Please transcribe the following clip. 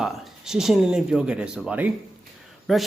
ရှင်းရှင်းလင်းလင်းပြောခဲ့တယ်ဆိုပါတယ်။ ရု